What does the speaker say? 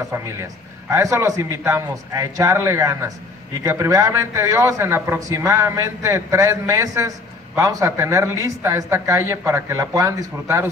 Familias. A eso los invitamos, a echarle ganas y que primeramente Dios en aproximadamente 3 meses vamos a tener lista esta calle para que la puedan disfrutar.